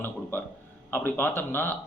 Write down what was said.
கொடுப்பார். அப்படி பார்த்தோம்னா